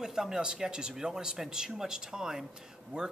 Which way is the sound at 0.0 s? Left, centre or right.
Centre.